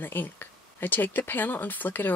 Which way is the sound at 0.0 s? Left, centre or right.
Left.